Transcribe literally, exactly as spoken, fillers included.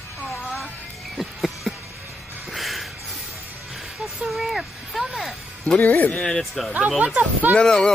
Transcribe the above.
Aw. That's so rare. Film it. What do you mean? And it's done. The moment's Oh, what the done. fuck? No, no, no.